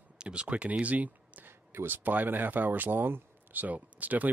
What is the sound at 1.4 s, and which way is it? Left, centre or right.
Speech, right.